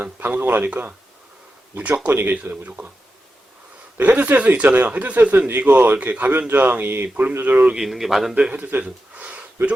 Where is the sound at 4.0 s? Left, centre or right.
Right.